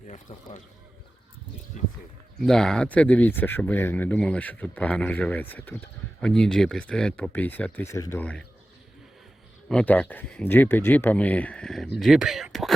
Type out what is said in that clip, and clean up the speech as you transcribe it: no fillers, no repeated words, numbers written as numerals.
И автопарк юстиции. Да, а це дивіться, щоб ви не думали, що тут погано живеться. Тут одні джипи стоять по 50 тисяч доларів. Отак. Джипи джипами, джипи.